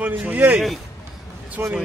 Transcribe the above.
28, 20.